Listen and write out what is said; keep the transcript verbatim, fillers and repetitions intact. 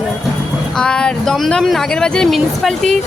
আর Dumdum Nagerbazar municipality.